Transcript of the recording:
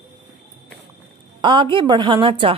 आगे बढ़ाना चाहा।